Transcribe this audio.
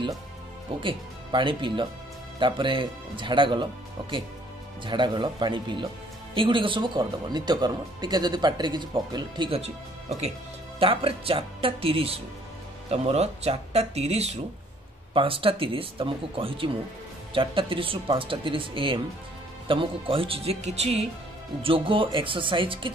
Okay, ପାଣି ପିଇଲ, ତାପରେ ଝାଡ଼ା ଗଲ, ଓକେ, ଝାଡ଼ା ଗଲ, ପାଣି ପିଇଲ, ଏଗୁଡ଼ିକ ସବୁ କରିଦେବ। ନିତ୍ୟକର୍ମ ଟିକେ ଯଦି ପାଟିରେ କିଛି ପକେଇଲ, ଠିକ୍ ଅଛି, ଓକେ। ତାପରେ 4:30ରୁ ତମର 4:30ରୁ 5:30 ତମକୁ କହିଛି ମୁଁ, 4:30ରୁ 5:30 AM ତମକୁ କହିଛି ଯେ କିଛି ଯୋଗ ଏକ୍ସରସାଇଜ କିଛି।